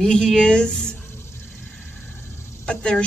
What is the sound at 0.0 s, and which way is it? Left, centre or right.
Speech, centre.